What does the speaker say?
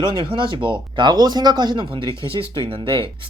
이런 일 흔하지 뭐 라고 생각하시는 분들이 계실 수도 있는데,